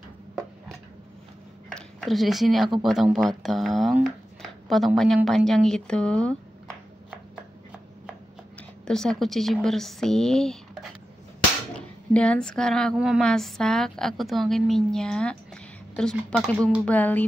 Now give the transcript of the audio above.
Terus di sini aku potong-potong, potong panjang-panjang gitu. Terus aku cuci bersih. Dan sekarang aku mau masak, aku tuangin minyak, terus pakai bumbu Bali.